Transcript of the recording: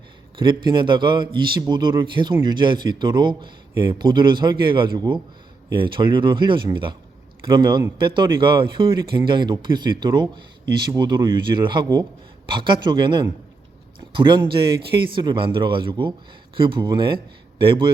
그래핀에다가 25도를 계속 유지할 수 있도록 보드를 설계해 가지고 전류를 흘려줍니다. 그러면 배터리가 효율이 굉장히 높일 수 있도록 25도로 유지를 하고, 바깥쪽에는 불연재 케이스를 만들어 가지고 그 부분에 내부에